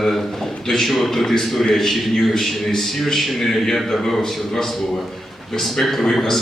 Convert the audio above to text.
До чого тут історія Чернігівщини і Сіверщини, я додав всього два слова. Безпековий аспект.